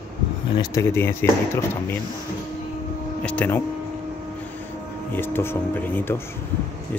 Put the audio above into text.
En este que tiene 100 litros también. Este no. Y estos son pequeñitos. Y